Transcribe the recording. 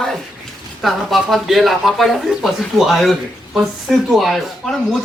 તારા બાપા બે લાફા પડ્યા છે, પછી તું આવ્યો છે, પછી તું આવ્યો. પણ હું.